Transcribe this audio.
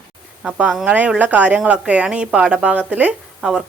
അപ്പോൾ അങ്ങനെയുള്ള കാര്യങ്ങളൊക്കെയാണ് ഈ പാഠഭാഗത്തിൽ അവർ.